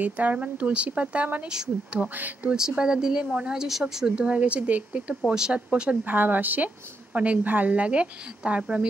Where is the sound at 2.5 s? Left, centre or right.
Centre.